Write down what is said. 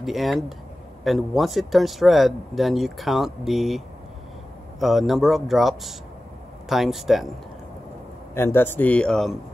The end, and once it turns red, then you count the number of drops times 10, and that's the